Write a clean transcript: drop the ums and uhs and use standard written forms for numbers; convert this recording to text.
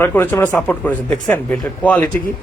করেছে, আমরা সাপোর্ট করেছে। দেখছেন বেল্টের কোয়ালিটি কি?